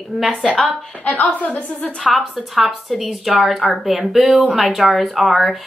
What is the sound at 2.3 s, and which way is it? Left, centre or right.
Speech, centre.